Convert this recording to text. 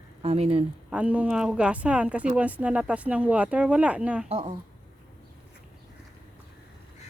Amin nun. Haan mo nga hugasan kasi once na natas ng water, wala na. Oo.